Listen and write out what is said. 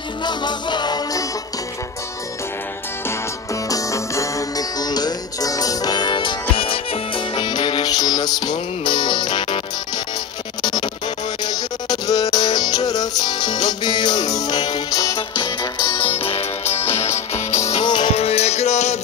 Nama voli. Ljubi mi u leđa, mirišu na smolu. Moj je grad večeras dobio luku. Moj je grad.